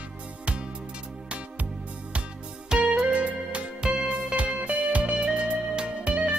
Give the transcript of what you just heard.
(no speech)